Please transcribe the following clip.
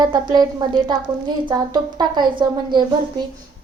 आता प्लेटमध्ये टाकून घ्यायचा. तूप टाकायचं म्हणजे बर्फी.